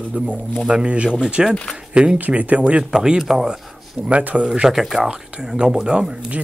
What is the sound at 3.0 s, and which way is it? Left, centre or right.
Speech, centre.